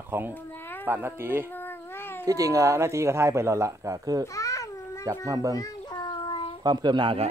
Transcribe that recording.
ของบ้านนาตี ที่จริงอะนาตีก็ถ่ายไปแล้วละก็คือ อยากมาเบิ่ง ความคืบหน้าก็